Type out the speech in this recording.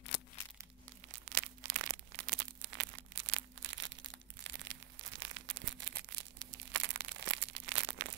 (no speech)